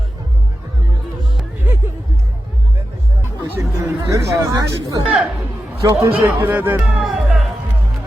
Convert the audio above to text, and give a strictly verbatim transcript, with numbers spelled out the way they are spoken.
Teşekkür ederim. Görüşürüz yakışıklı. Çok teşekkür ederim.